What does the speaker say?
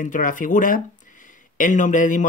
Dentro de la figura, el nombre de